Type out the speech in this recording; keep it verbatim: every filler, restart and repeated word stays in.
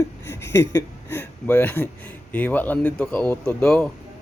Hiwa lang dito ka uto do.